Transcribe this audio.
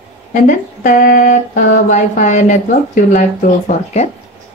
And then tap Wi-Fi network you like to forget.